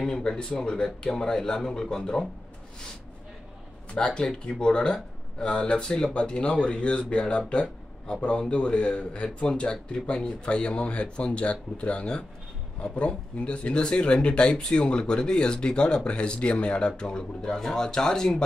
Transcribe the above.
Premium condition உங்களுக்கு web camera எல்லாமே உங்களுக்கு வந்துடும். பேக்லைட் கீபோர்டோட லெஃப்ட் சைடில் பார்த்தீங்கன்னா ஒரு யூஎஸ்பி அடாப்டர், அப்புறம் வந்து ஒரு headphone jack 3.5 mm headphone jack கொடுத்துருக்காங்க. அப்புறம் இந்த சைடு ரெண்டு டைப் சி உங்களுக்கு வருது, எஸ்டி கார்டு அப்புறம் HDMI adapter உங்களுக்கு கொடுத்துருக்காங்க. சார்ஜிங்.